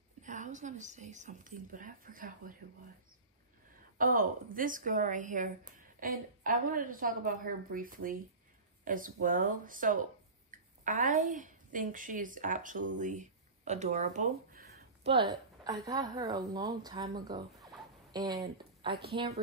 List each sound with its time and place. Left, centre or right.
0.2 s a woman's voice: right
4.0 s a woman's voice: right
15.6 s a woman's voice: centre